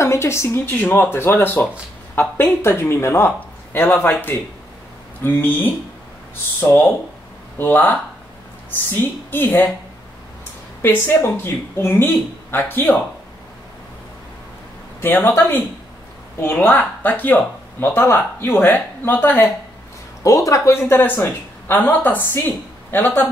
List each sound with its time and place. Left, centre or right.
0.0 s speech: left
0.7 s speech: left
6.6 s speech: left
10.8 s speech: left
15.0 s speech: left
20.2 s speech: left
20.9 s speech: left